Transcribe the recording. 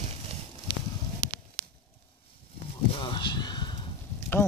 Oh my gosh. Oh.